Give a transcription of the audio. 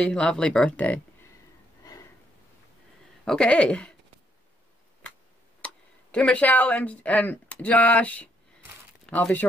Lovely birthday. Okay. To Michelle and Josh, I'll be sure.